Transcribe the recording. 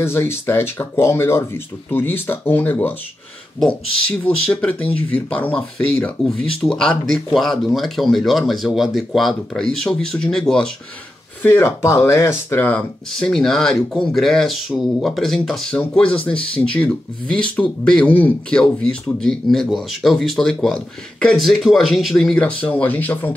E estética, qual o melhor visto? Turista ou negócio? Bom, se você pretende vir para uma feira, o visto adequado, não é que é o melhor, mas é o adequado para isso, é o visto de negócio. Feira, palestra, seminário, congresso, apresentação, coisas nesse sentido, visto B1, que é o visto de negócio, é o visto adequado. Quer dizer que o agente da imigração, o agente da fronteira